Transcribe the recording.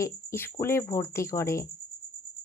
স্কুলে ভর্তি করে।